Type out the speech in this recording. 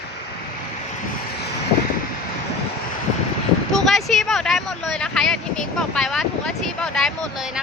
ทุกอาชีพออกได้หมดเลยนะคะ อย่างที่มิกบอกไปว่าทุกอาชีพออกได้หมดเลยนะ